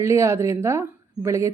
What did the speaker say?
ಹಳ್ಳಿ ಆದ್ದರಿಂದ ಬೆಳಗ್ಗೆ.